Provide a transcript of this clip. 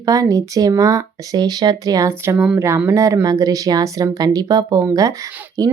நிச்சயமாக சேஷாத்ரி ஆசிரமம், ரமணர் மகரிஷி ஆசிரமம் கண்டிப்பாக போங்க.